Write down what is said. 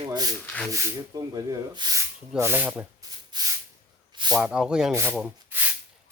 ไหวก็เขาสิเฮ็ดส่งไปเรื่อยแล้ว สุดยอดเลยครับเนี่ย กวาดเอาคือยังนี่ครับผม